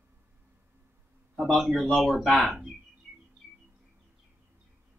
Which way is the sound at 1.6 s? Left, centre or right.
Centre.